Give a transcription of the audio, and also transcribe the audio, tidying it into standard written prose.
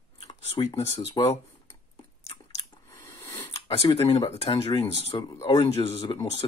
Sweetness as well. I see what they mean about the tangerines. So oranges is a bit more